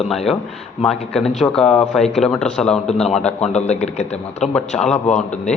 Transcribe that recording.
ఉన్నాయో. మాకు ఇక్కడ నుంచి ఒక 5 కిలోమీటర్స్ అలా ఉంటుందన్నమాట కొండల దగ్గరికి అయితే మాత్రం. బట్ చాలా బాగుంటుంది.